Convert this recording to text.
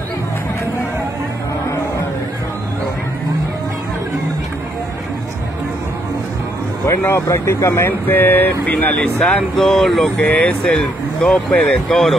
Bueno, prácticamente finalizando lo que es el tope de toro.